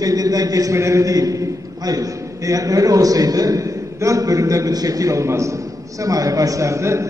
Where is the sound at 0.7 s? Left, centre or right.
Right.